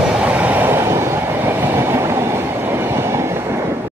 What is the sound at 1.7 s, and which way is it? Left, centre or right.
Train, right.